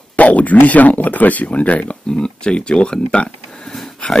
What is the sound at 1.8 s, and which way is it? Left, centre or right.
Speech, left.